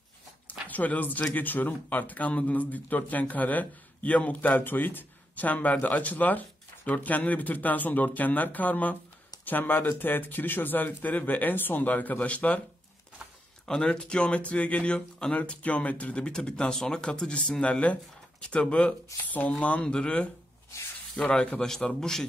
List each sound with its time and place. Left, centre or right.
0.5 s a sound: left
1.3 s a man's voice: left
9.4 s a man's voice: left
13.7 s speech: left
15.0 s speech: centre
15.3 s speech: left
19.8 s speech: left
21.5 s a man's voice: centre